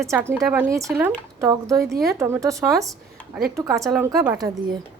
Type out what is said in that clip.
চাটনিটা বানিয়েছিলাম টক দই দিয়ে, টমেটো সস আর একটু কাঁচা লঙ্কা বাটা দিয়ে।